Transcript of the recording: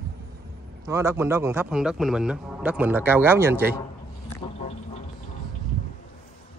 Đó, đất mình đó còn thấp hơn đất mình nữa. Đất mình là cao ráo nha anh chị.